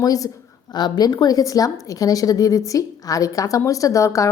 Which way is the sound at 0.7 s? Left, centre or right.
Left.